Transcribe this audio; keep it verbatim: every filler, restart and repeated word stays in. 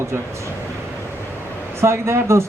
Olacaktır. Saygıdeğer dostlar.